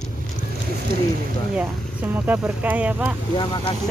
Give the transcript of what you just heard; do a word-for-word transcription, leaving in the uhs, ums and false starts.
Istri ini, Mbak. Iya, semoga berkah ya, Pak. Ya, makasih.